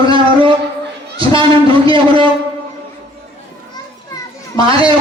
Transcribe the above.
ಅವರು, ಚಿದಾನಂದ ರೂಗಿ ಅವರು, ಮಹಾದೇವ.